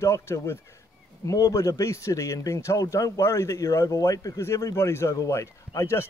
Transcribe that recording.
Doctor with morbid obesity and being told, don't worry that you're overweight because everybody's overweight. I just